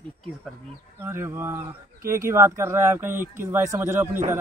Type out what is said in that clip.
21 कर दिए। अरे वाह, के की बात कर रहे हैं आप, कहीं 21-22 समझ रहे हो अपनी तरह।